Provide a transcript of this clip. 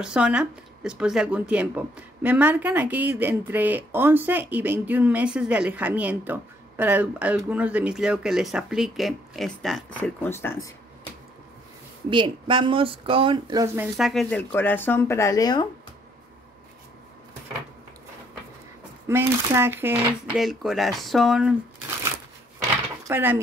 Persona después de algún tiempo. Me marcan aquí de entre 11 y 21 meses de alejamiento para algunos de mis Leo que les aplique esta circunstancia. Bien, vamos con los mensajes del corazón para Leo. Mensajes del corazón para mi